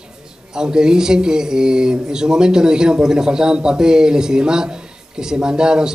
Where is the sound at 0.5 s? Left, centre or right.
Centre.